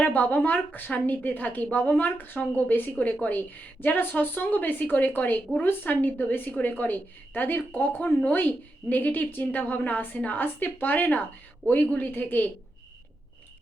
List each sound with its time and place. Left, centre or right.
0.0 s a woman's voice: left